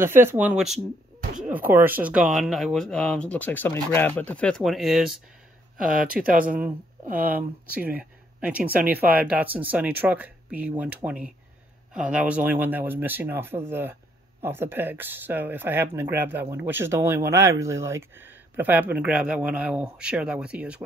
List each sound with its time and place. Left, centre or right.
0.0 s speech: centre
6.2 s speech: right
6.5 s speech: centre